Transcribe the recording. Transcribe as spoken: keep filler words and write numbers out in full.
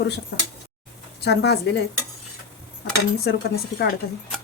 करू शकता, छान भाजलेले आहेत. आता मी सर्व करण्यासाठी काढत आहे.